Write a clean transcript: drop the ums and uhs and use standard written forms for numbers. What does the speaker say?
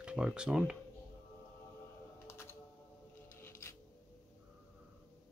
Cloaks on.